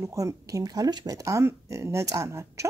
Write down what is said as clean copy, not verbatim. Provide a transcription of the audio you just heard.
ኬሚካሎች በጣም ነፃ ናቸው።